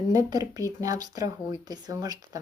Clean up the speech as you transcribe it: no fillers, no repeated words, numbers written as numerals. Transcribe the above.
Не терпіть, не абстрагуйтесь, ви можете там.